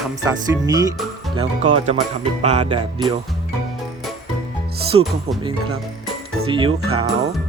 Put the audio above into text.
ทำซาซิมิ แล้วก็จะมาทำเป็นปลาแดดเดียว สูตรของผมเองครับ ซีอิ๊วขาว